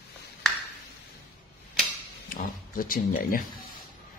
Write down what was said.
Đó, rất chi nhạy nhé.